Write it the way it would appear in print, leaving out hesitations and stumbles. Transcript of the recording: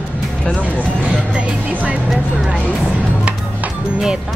Tanong mo. The 85 peso rice. Punyeta.